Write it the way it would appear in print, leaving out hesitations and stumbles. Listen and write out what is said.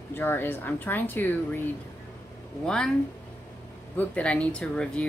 Jar is I'm trying to read one book that I need to review.